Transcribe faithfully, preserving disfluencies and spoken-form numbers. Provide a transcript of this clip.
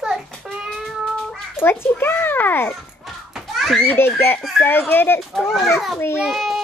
What you got? You did get so good at school this week.